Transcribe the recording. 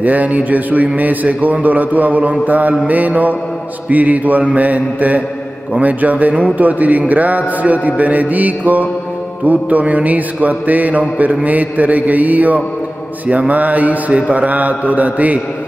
Vieni Gesù in me secondo la tua volontà, almeno spiritualmente. Come già venuto ti ringrazio, ti benedico, tutto mi unisco a te, non permettere che io sia mai separato da te.